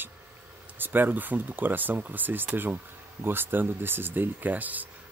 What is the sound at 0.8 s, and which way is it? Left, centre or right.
Speech, right.